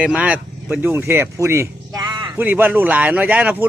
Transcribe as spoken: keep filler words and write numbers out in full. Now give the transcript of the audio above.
มาเป็นอยุ่กรุงเทพผู้นี้ จ้า ผู้นี้บ้านลูกหลานเนาะยายนะผู้